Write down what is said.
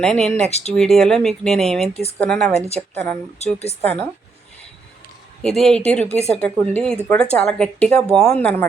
నేను నెక్స్ట్ వీడియోలో మీకు నేను ఏమేమి తీసుకున్నాను అవన్నీ చెప్తాను, చూపిస్తాను. ఇది 80 రూపీస్ అట్ట కుండి. ఇది కూడా చాలా గట్టిగా బాగుందన్నమాట.